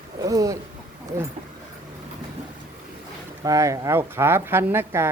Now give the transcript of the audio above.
เออ ไปเอาขาพันหน้ากาก